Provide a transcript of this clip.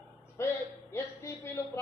ఎస్టీపీలు.